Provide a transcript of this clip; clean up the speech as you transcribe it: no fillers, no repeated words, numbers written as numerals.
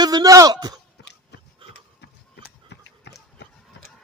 Giving up.